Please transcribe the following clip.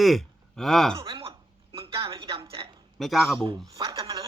เออ กูดูดไม่หมด มึงกล้าไหมอีดำแจ๊ะ ไม่กล้ากับบูม ฟัดกันมาเลย